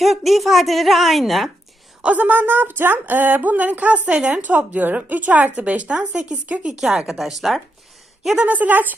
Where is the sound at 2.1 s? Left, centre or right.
Right.